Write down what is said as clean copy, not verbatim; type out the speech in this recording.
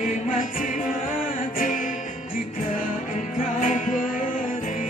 Mati-mati jika engkau pergi.